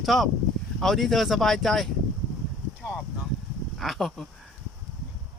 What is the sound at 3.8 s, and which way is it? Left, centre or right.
Speech, centre.